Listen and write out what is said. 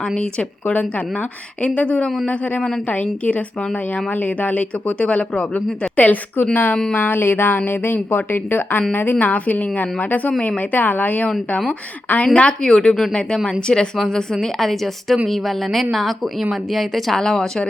అని చెప్పుకోవడం కన్నా, ఎంత దూరం ఉన్నా సరే మనం టైంకి రెస్పాండ్ అయ్యామా లేదా, లేకపోతే వాళ్ళ ప్రాబ్లమ్స్ని తెలుసుకున్నామా లేదా అనేదే ఇంపార్టెంట్ అన్నది నా ఫీలింగ్ అనమాట. సో, మేమైతే అలాగే ఉంటాము. అండ్ నాకు యూట్యూబ్ నుండి అయితే మంచి రెస్పాన్స్ వస్తుంది. అది జస్ట్ మీ వల్లనే. నాకు ఈ మధ్య అయితే చాలా వాచ్ అవర్.